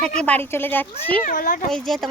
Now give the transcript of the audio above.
থেকে বাড়ি চলে যাচ্ছি। ওই যে।